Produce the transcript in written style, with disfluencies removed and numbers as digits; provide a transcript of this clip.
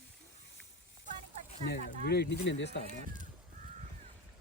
Video ఇటు నుంచి నేను తీస్తా.